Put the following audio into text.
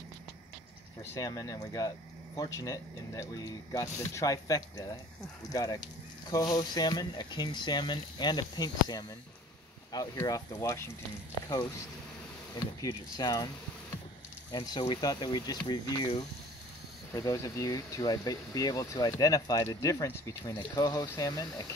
for salmon, and we got fortunate in that we got the trifecta. We got a coho salmon, a king salmon, and a pink salmon out here off the Washington coast in the Puget Sound. And so we thought that we'd just review for those of you to be able to identify the difference between a coho salmon, a